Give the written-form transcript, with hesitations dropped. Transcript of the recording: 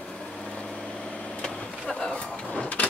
Uh-oh.